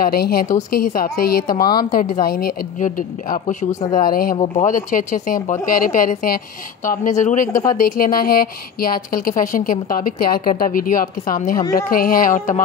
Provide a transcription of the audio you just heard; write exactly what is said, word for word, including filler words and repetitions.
रही हैं, तो उसके हिसाब से ये तमाम तर डिज़ाइन जो आपको शूज़ नज़र आ रहे हैं वो बहुत अच्छे अच्छे से हैं, बहुत प्यारे प्यारे से हैं। तो आपने ज़रूर एक दफ़ा देख लेना है। ये आजकल के फ़ैशन के मुताबिक तैयार करदा वीडियो आपके सामने हम रख रहे हैं और तमाम।